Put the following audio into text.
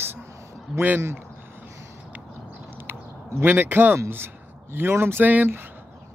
When it comes. You know what I'm saying?